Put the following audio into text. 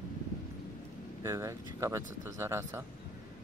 Pyłek, ciekawe co to za rasa.